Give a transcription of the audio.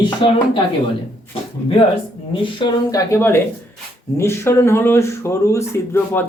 নিঃসরণ কাকে বলে? ভিউয়ার্স, নিঃসরণ কাকে বলে? নিঃসরণ হলো সরু ছিদ্রপথ।